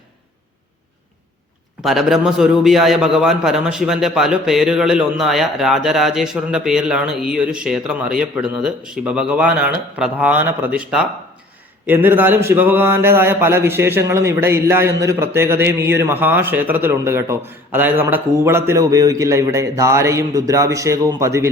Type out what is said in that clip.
പരബ്രഹ്മ സ്വരൂപിയായ ഭഗവാൻ പരമശിവന്റെ പല പേരുകളിൽ ഒന്നായ രാജരാജേശ്വരന്റെ പേരിലാണ് ഈ ഒരു ക്ഷേത്രം അറിയപ്പെടുന്നത്. ശിവഭഗവാനാണ് പ്രധാന പ്രതിഷ്ഠ. എന്നിരുന്നാലും ശിവഭഗവാന്റേതായ പല വിശേഷങ്ങളും ഇവിടെ ഇല്ല എന്നൊരു പ്രത്യേകതയും ഈ ഒരു മഹാക്ഷേത്രത്തിലുണ്ട് കേട്ടോ. അതായത് നമ്മുടെ കൂവളത്തില ഉപയോഗിക്കില്ല ഇവിടെ, ധാരയും രുദ്രാഭിഷേകവും പതിവില്ല.